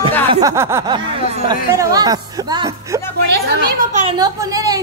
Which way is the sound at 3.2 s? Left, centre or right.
Right.